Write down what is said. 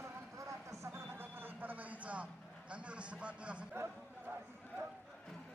പോരാട്ട സമരമുഖങ്ങളിൽ പടനയിച്ച communist party of.